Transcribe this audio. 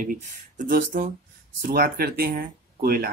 भी। तो दोस्तों शुरुआत करते हैं कोयला।